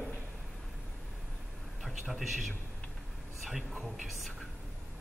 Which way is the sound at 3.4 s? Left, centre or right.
Centre.